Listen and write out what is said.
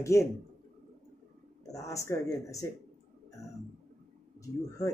Again. But I asked her again, I said, do you hurt?